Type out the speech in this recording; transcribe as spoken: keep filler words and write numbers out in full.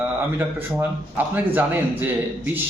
আমি ডাক্তার সোহান। আপনাকে জানেন যে বিশ্ব